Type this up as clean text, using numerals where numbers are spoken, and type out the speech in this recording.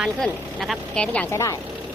วันขึ้นนะครับแกทุกอย่างใช้ได้